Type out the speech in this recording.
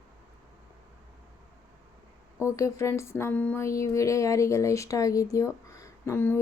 Okay friends, ನಮ್ಮ ಈ video ಯಾರಿಗೆಲ್ಲ ಇಷ್ಟ ಆಗಿದೆಯೋ ನಮ್ಮ.